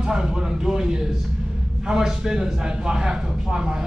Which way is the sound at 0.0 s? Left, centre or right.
Right.